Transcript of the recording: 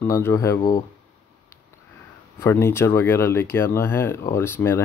अपना जो है वो फर्नीचर वगैरह लेके आना है और इसमें।